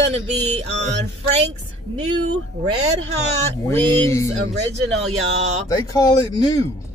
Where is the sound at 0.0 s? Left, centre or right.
Right.